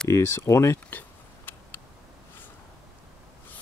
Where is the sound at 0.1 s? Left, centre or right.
Left.